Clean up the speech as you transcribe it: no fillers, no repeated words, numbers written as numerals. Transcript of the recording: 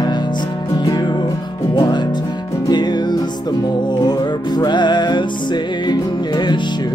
Ask you, what is the more pressing issue?